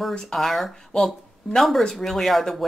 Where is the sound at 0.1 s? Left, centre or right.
Centre.